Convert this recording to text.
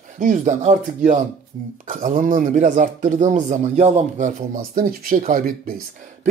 Bu yüzden artık yağın kalınlığını biraz arttırdığımız zaman yağlama performansından hiçbir şey kaybetmeyiz.